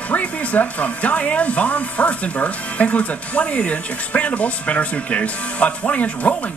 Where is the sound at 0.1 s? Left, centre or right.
Left.